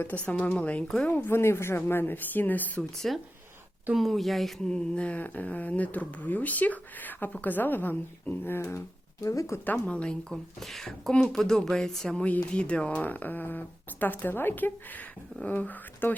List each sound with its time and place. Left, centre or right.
0.0 s speech: left
1.1 s speech: left
3.0 s speech: centre; by 9.6 s left
9.7 s speech: centre